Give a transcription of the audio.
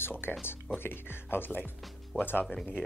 Socket. Okay, I was like, what's happening here?